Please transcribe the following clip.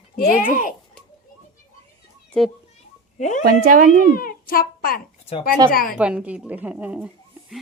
જોજે. તે 55 હે ને? 56, 55. 56 કિલો.